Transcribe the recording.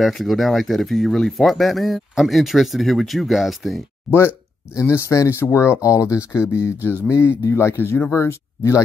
Actually go down like that if he really fought Batman? I'm interested to hear what you guys think. But in this fantasy world, all of this could be just me. Do you like his universe? Do you like